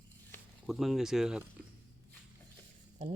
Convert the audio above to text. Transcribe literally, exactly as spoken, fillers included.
ขุดมึงซื่อๆครับ